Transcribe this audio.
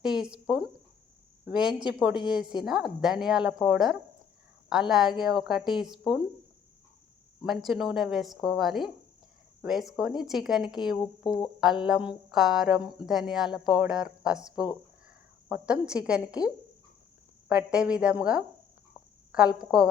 Tea spoon వేయించి పొడి చేసిన ధనియాల పౌడర్, అలాగే 1 టీ స్పూన్ మంచి నూనె వేసుకోవాలి. వేసుకొని చికెన్కి ఉప్పు, అల్లం, కారం, ధనియాల పౌడర్, పసుపు మొత్తం చికెన్కి పట్టే విధంగా కలుపుకోవాలి.